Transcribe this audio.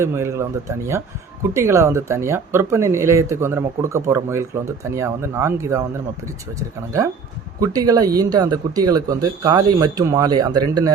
முயல்களை வந்து தனியாக, குட்டிகளை வந்து தனியாக, விற்பனை நிலையத்துக்கு வந்து நம்ம கொடுக்க போகிற முயல்களை வந்து தனியாக வந்து 4 இதாக வந்து நம்ம பிரித்து வச்சுருக்கணுங்க. குட்டிகளை ஈன்ற அந்த குட்டிகளுக்கு வந்து காலை மற்றும் மாலை அந்த 2.